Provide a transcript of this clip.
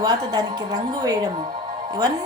తర్వాత దానికి రంగు వేయడము, ఇవన్నీ.